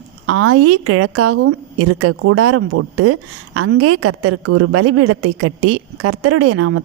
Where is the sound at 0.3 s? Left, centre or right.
Right.